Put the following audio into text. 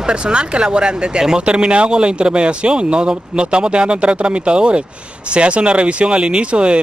Personal que laboran desde Hemos terminado con la intermediación, no estamos dejando entrar tramitadores. Se hace una revisión al inicio de